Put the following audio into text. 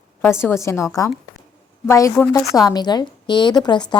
First question നോക്കാം. വൈകുണ്ഠസ്വാമികൾ ഏത് പ്രസ്ഥാന